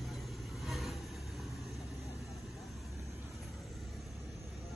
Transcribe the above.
(no speech)